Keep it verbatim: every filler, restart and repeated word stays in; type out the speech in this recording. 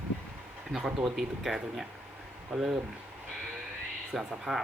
แล้วก็ตัวตีตุ๊กแกตัวเนี้ย ก็เริ่ม เสื่อมสภาพ